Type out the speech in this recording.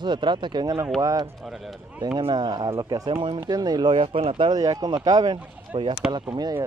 Eso se trata, que vengan a jugar, Órale, órale. Vengan a lo que hacemos, ¿me entiendes? Y luego ya después en la tarde, ya cuando acaben, pues ya está la comida. Ya.